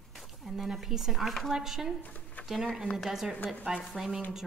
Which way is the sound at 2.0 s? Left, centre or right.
Left.